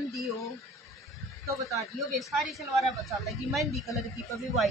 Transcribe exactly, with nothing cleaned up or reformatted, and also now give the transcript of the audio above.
हो तो बता दियो बे, सारी सलवार बचा लगी मेहंदी कलर की कभी। वाइट।